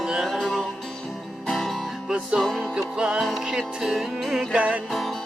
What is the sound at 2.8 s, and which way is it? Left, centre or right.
Music, centre.